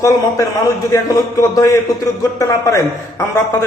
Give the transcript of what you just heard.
মতের মানুষ যদি এখন ঐক্যবদ্ধ হয়ে প্রতিরোধ করতে না পারেন, আমরা আপনাদের।